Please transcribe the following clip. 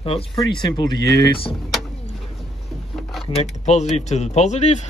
So it's pretty simple to use. Connect the positive to the positive.